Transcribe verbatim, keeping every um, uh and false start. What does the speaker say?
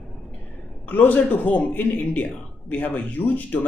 Closer to home in India, we have a huge domestic